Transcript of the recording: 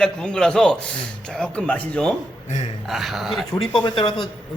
구운 거라서 조금 맛이 좀. 네. 아하. 확실히 조리법에 따라서.